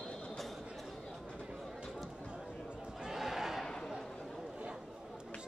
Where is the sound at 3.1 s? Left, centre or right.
Centre.